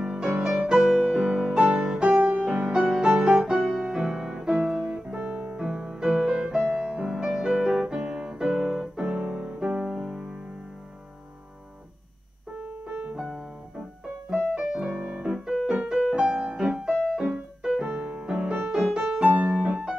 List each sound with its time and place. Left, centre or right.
0.0 s music: centre
2.3 s music: centre
5.6 s music: centre
7.9 s keyboard: centre
9.4 s music: centre
12.5 s piano: centre